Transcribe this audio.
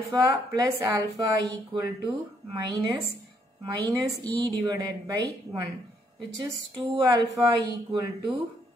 Alpha plus alpha equal to minus minus e divided by 1, which is 2 alpha equal to.